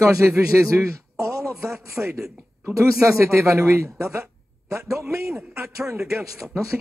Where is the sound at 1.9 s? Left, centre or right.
Right.